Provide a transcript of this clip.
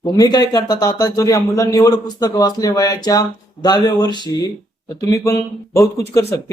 तुम्ही काय करतात आता? जर या मुलांनी एवढं पुस्तक वाचले वयाच्या 10व्या वर्षी, तर तुम्ही पण बहुत कुछ कर सकते.